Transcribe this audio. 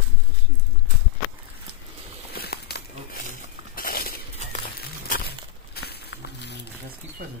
Okay. Das gibt.